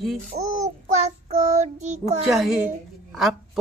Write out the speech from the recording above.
वो क्या है?